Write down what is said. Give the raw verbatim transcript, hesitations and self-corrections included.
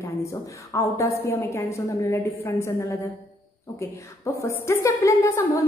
മെക്കാനിസവും outer sphere മെക്കാനിസവും തമ്മിലുള്ള difference എന്നുള്ളത്. Okay, അപ്പോൾ ഫസ്റ്റ് സ്റ്റെപ്പിൽ എന്താ സംഭവം?